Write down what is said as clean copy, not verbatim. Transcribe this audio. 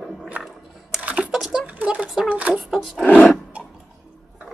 Кисточки. Где тут все мои кисточки?